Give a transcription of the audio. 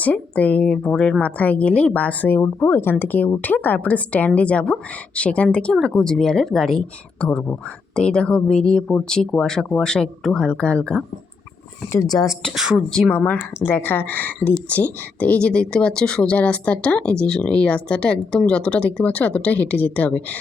তো এই মোড়ের মাথায় গেলেই বাসে উঠবো, এখান থেকে উঠে তারপরে স্ট্যান্ডে যাব, সেখান থেকে আমরা কুচবিহারের গাড়ি ধরবো। তো এই দেখো বেরিয়ে পড়ছি, কুয়াশা কুয়াশা একটু হালকা হালকা, একটু জাস্ট সূর্যি মামার দেখা দিচ্ছে। তো এই যে দেখতে পাচ্ছ সোজা রাস্তাটা, এই যে এই রাস্তাটা একদম যতটা দেখতে পাচ্ছ এতটা হেঁটে যেতে হবে।